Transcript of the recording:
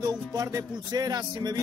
Un par de pulseras y me